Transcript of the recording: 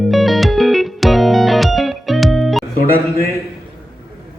தொடர்ந்து.